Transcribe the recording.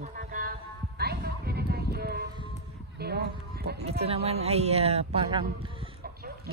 Ito naman ay parang.